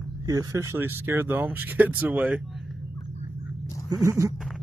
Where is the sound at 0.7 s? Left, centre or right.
Right.